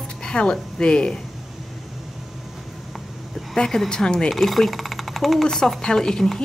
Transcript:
Palate there, the back of the tongue there. If we pull the soft palate, you can hear.